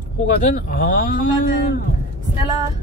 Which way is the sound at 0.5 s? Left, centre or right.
Left.